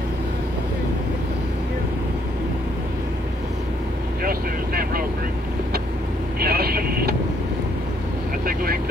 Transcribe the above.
Justin is damn road crew. Justin? I say go ahead and